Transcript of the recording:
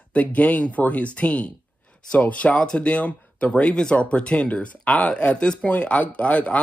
the game for his team. So shout out to them. The Ravens are pretenders. At this point, I